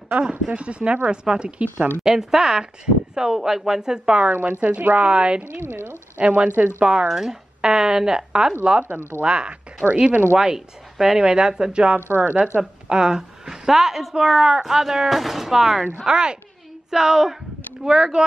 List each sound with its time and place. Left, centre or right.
0.3 s speech: right
2.0 s speech: centre
4.2 s a woman's voice: right
5.0 s speech: right
5.4 s speech: right
6.1 s a woman's voice: right
7.1 s speech: centre; by 9.6 s right
9.8 s speech: centre
10.3 s speech: centre
12.1 s a woman's voice: right
12.8 s speech: centre
16.0 s speech: right